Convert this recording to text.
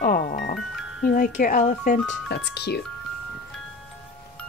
Aw, you like your elephant? That's cute.